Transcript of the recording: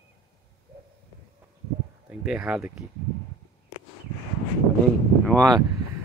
Tá enterrado aqui. Amém? É uma.